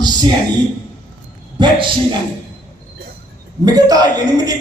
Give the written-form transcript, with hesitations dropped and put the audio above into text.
కుర్సీ అని, బెడ్షీట్ అని. మిగతా 8.